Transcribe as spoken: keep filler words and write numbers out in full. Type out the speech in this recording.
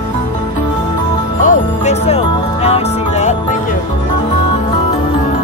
Oh, guess so. Now I see that. Thank you.